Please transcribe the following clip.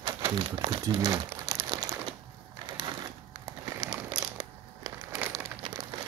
Sing gede ini.